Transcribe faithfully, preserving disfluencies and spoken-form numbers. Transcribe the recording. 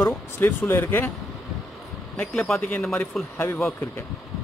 வரும். ஸ்லீவ்ஸ் உள்ள இருக்கு. நெக்கில் பார்த்தீங்கன்னா இந்த மாதிரி full heavy work இருக்கு.